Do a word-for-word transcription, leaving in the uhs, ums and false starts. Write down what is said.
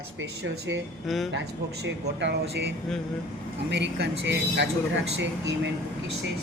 Special છે, હમ. રાજભોગ છે, ગોટાળો છે, હમ હમ અમેરિકન છે, કાજુ દ્રાક્ષ છે, કેમ એન્ડ કુકીઝ છે.